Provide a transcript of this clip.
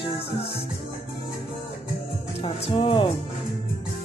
Jesus. At all.